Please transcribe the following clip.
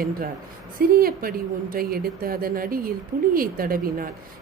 என்றாள். சிறிய படி ஒன்றை எடுத்து அதன் அடியில் புளியை தடவினாள்.